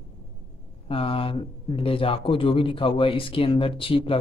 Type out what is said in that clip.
लेजाको जो भी लिखा हुआ है इसके अंदर चीप लगा।